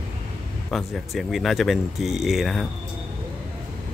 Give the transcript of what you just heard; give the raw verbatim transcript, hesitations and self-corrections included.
ฟังจากเสียงหวีดน่าจะเป็น จี เอ นะฮะ